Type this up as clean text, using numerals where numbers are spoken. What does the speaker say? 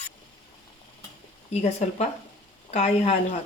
ಈಗ ಸ್ವಲ್ಪ ಕಾಯಿ ಹಾಲು.